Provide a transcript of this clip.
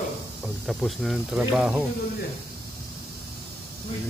Pagtapos na ng trabaho.